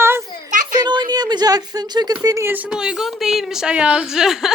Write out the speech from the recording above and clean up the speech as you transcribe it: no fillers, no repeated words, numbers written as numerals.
Sen oynayamayacaksın çünkü senin yaşına uygun değilmiş Ayazcığım.